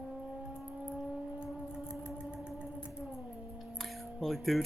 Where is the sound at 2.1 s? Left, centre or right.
Right.